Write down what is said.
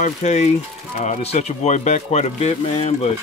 5K. This set your boy back quite a bit, man, but